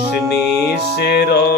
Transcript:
নিশের।